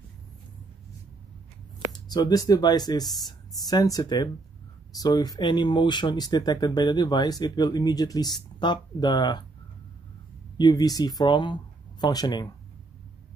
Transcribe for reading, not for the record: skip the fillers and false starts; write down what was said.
So this device is sensitive, so if any motion is detected by the device, it will immediately stop the UVC from functioning.